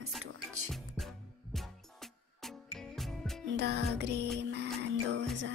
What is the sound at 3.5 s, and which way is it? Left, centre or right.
Music, right.